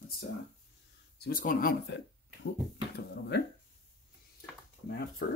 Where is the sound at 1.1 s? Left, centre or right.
Left.